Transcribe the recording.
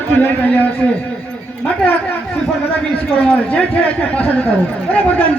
લઈને આવ્યા છે, માટે આ શ્રીફળ કદાપી સ્વીકારવામાં આવે. જ્યાં છે ત્યાં પાછા જતા રહો. અરે પ્રધાન.